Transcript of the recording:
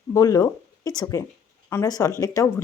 বলল, it's okay, আমরা সল্টলেকটাও ঘুরে।